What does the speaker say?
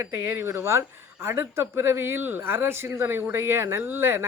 ஏறி விடுவாள். அடுத்த பிறவியில் அற சிந்தனை உடைய நல்ல.